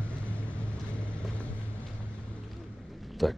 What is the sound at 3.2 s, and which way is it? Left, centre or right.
Speech, centre.